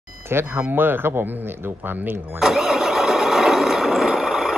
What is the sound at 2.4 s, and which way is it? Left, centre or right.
Engine starting, centre.